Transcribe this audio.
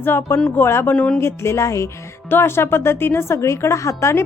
जो आपण गोळा बनवून घेतलेला आहे तो अशा पद्धतीने सगळीकडे हाताने.